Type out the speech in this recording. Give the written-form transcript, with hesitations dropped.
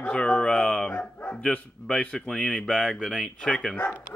Are just basically any bag that ain't chicken.